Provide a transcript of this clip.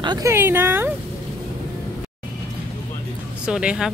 Okay, now. So they have